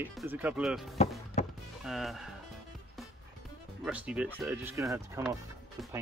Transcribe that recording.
There's a couple of rusty bits that are just going to have to come off for paint.